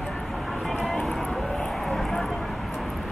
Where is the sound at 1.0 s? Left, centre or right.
Centre.